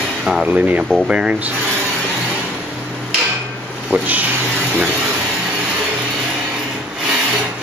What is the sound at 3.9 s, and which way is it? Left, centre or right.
Speech, right.